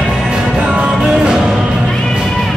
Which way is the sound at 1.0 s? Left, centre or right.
Centre.